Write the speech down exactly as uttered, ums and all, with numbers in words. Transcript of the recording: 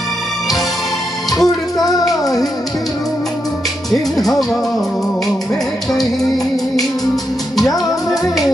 उड़ता ही फिरूं इन हवाओं में कहीं, या मैं।